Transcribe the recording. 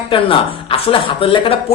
না, আসলে হাতের লেখাটা।